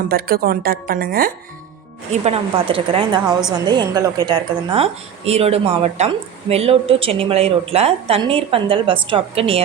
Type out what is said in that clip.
நம்பருக்கு காண்டாக்ட் பண்ணுங்கள். இப்போ நம்ம பார்த்துட்டு இருக்கிற இந்த ஹவுஸ் வந்து எங்கே லொக்கேட்டாக இருக்குதுன்னா, ஈரோடு மாவட்டம் வெள்ளோடு டு சென்னிமலை ரோட்டில் தண்ணீர் பந்தல் பஸ் ஸ்டாப்க்கு.